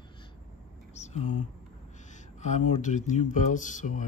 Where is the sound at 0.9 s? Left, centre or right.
Left.